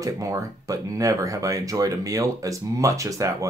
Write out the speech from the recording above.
It more, but never have I enjoyed a meal as much as that one.